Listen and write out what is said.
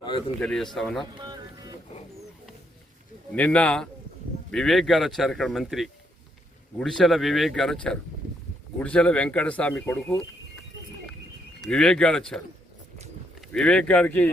స్వాగతం తెలియజేస్తా ఉన్నా. నిన్న వివేక్ గారు వచ్చారు ఇక్కడ, మంత్రి గుడిసెల వివేక్ గారు వచ్చారు. గుడిసెల వెంకటస్వామి కొడుకు వివేక్ గారు వచ్చారు. వివేక్ గారికి